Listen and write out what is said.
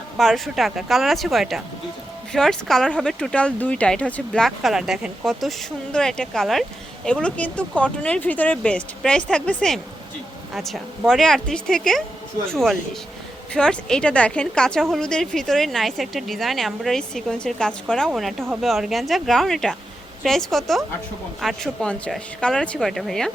1200 টাকা। কালার আছে কয়টা? শর্টস কালার হবে টোটাল দুইটা। এটা হচ্ছে ব্ল্যাক কালার, দেখেন কত সুন্দর একটা কালার। এগুলো কিন্তু কটনের ভিতরে বেস্ট। প্রাইস থাকবে সেম? জি। আচ্ছা, বডি 38 থেকে 44। শর্টস এটা দেখেন, কাঁচা হলুদের ভিতরে নাইস একটা ডিজাইন, এমব্রয়ডারি সিকোয়েন্সের কাজ করা। ওনাটা হবে অর্গ্যানজা গ্রাউন্ড। এটা প্রাইস কত? 850। 850। কালার আছে কয়টা ভাইয়া?